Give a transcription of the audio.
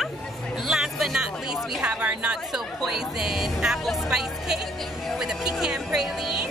And last but not least, we have our Not So Poison apple spice cake with a pecan praline.